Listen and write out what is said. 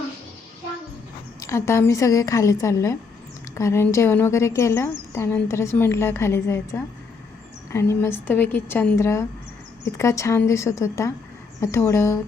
आता आम्ही सगळे खाली चाललो आहे, कारण जेवण वगैरे केलं, त्यानंतरच म्हटलं खाली जायचं. आणि मस्तपैकी चंद्र इतका छान दिसत होता. मग थोडं.